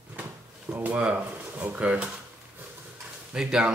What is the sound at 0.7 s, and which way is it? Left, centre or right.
Speech, right.